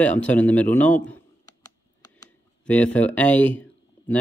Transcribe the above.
I'm turning the middle knob. VFO A, no.